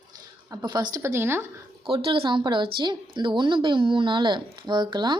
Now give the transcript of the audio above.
அப்போ ஃபஸ்ட்டு பார்த்தீங்கன்னா கொடுத்துருக்க சமன்பாடை வச்சு இந்த 1/3ஆல் வகுக்கலாம்.